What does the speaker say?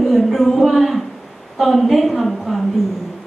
อื่นรู้ว่า ตนได้ทำความดี